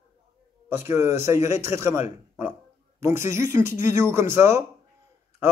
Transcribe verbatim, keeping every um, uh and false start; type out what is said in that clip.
Parce que ça irait très très mal. Voilà. Donc c'est juste une petite vidéo comme ça.